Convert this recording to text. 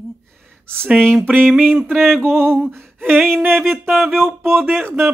Sempre me entrego, é inevitável o poder da